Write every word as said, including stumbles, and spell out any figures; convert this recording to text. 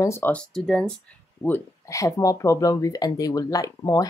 Or students would have more problem with and they would like more.